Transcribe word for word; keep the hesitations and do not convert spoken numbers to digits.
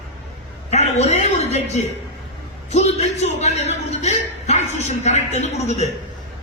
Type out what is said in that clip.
யார்? ஒரே ஒரு judge, full bench உட்கார்ந்து என்ன கொடுக்குது? கான்ஸ்டிடியூஷன் கரெக்ட்னு கொடுக்குது.